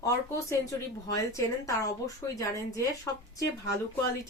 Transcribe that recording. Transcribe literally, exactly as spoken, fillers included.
অর্কো century ভয়েল চেনেন তারা অবশ্যই জানেন যে সবচেয়ে ভালো কোয়ালিটি।